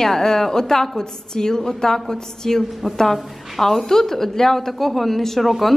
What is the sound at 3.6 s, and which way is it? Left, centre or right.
A woman's voice, centre.